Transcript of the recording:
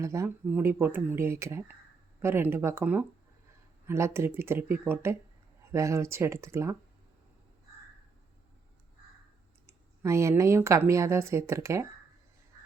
தான் மூடி போட்டு மூடி வைக்கிறேன். இப்போ ரெண்டு பக்கமும் நல்லா திருப்பி திருப்பி போட்டு வேக வச்சு எடுத்துக்கலாம். நான் எண்ணெயும் கம்மியாக தான் சேர்த்துருக்கேன்.